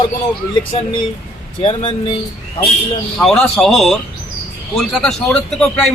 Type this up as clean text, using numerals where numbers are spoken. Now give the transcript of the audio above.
কোনো ইলেকশন নেই, চেয়ারম্যান নেই, কাউন্সিলর নেই। হাওড়া শহর কলকাতা শহরের থেকেও প্রায়।